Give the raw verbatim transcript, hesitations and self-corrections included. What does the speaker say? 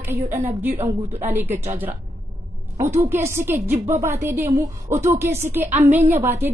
Waaqayyoodhaan abdiidhaan guutuudhaan eeggachaa jira. Utuu keessi kee jibba baatee deemu, utuu keessi kee ammeenya baatee.